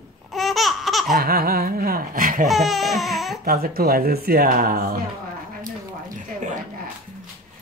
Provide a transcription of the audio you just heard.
哈哈哈哈！他是哭还是笑？笑啊，他在玩，在玩啊。